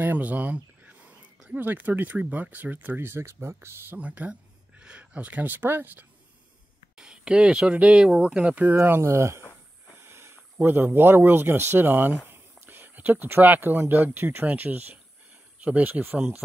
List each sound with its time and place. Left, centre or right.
0.0 s speech: right
4.0 s speech: centre
7.0 s speech: centre
8.8 s speech: right